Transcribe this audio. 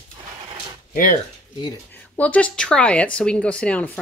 Here, eat it. Well, just try it so we can go sit down in front.